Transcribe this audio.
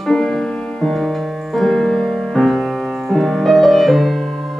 (no speech)